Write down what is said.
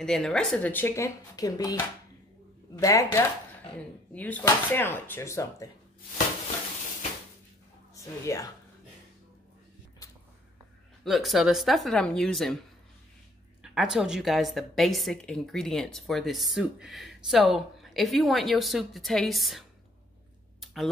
And then the rest of the chicken can be bagged up and used for a sandwich or something. So yeah. Look, so the stuff that I'm using, I told you guys the basic ingredients for this soup. So if you want your soup to taste a